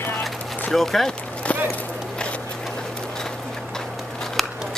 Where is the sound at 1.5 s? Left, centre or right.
Left.